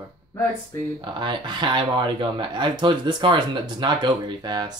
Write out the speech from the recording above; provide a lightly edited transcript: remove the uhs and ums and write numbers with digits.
Max speed. I'm already going max. I told you this car does not go very fast.